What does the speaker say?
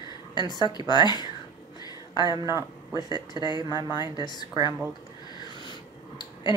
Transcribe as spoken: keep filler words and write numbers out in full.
And succubi. I am not with it today. My mind is scrambled.